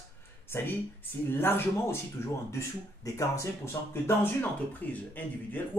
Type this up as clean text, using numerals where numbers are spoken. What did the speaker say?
C'est-à-dire, c'est largement aussi toujours en dessous des 45% que dans une entreprise individuelle ou